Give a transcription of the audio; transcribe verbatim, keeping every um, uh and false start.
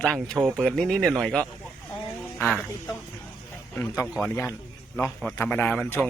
ตั้งโชว์เปิดนิดๆหน่อยๆก็ อ่า อืมต้องขออนุญาตเนาะเพราะธรรมดามันช่วง